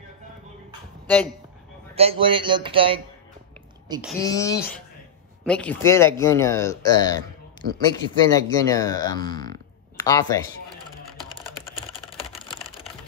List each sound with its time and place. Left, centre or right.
1.0 s speech: centre
2.0 s speech: centre
4.2 s speech: centre